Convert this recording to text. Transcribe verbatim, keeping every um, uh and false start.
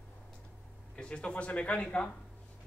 Que si esto fuese mecánica,